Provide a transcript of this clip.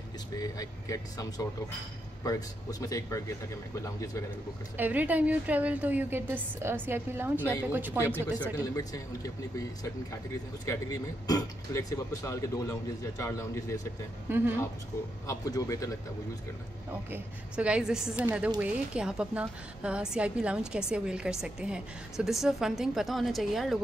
इस पर I get some sort of perks। उसमें से एक पर्क ये था कि मैं कोई लाउंजेस वगैरह भी बुक कर सकता। Every time you travel तो you get this CIP lounge या फिर कुछ पॉइंट्स होते हैं? सर्टन लिमिट्स हैं उनकी, अपनी कोई सर्टन कैटेगरीज हैं। उस कैटेगरी में लेट से आपको साल के दो लाउंजेस या चार लाउंजेस दे सकते हैं, तो आप उसको, आपको जो बेहतर लगता है वो यूज़ करना है। Okay, so guys, this is another way कि आप अपना CIP lounge कैसे अवेल कर सकते हैं। So this is a fun thing, पता होना चाहिए यार लोगों।